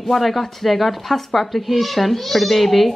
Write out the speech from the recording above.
What I got today, I got a passport application for the baby.